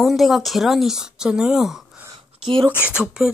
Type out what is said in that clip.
가운데가 계란이 있었잖아요. 이게 이렇게 덮여.